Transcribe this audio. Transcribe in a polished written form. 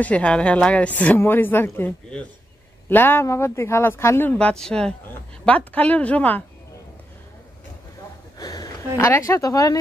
হ্যাঁ হ্যাঁ লাগাইছে মরিচ আর কি। لا ما بدي خلاص خليهم بعد شوي، بعد خليهم جمعة। আর এক সপ্তাহ পরে।